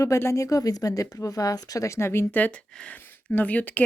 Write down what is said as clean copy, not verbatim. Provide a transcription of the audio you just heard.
Grube dla niego, więc będę próbowała sprzedać na Vinted nowiutkie.